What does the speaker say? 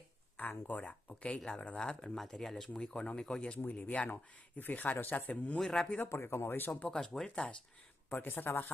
Angora, ¿ok? La verdad, el material es muy económico y es muy liviano. Y fijaros, se hace muy rápido porque, como veis, son pocas vueltas, porque está trabajada.